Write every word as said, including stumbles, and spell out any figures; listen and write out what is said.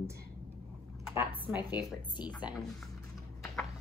That's my favorite season.